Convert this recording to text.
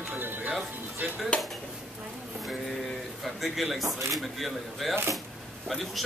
לירח, היא נוחתת, והדגל הישראלי מגיע לירח, ואני חושב.